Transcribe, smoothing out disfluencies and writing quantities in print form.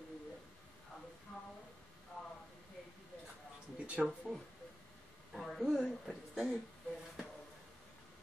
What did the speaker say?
Look at channel 4. Not good, but it's there.